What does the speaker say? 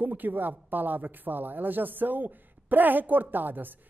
Como que é a palavra que fala? Elas já são pré-recortadas.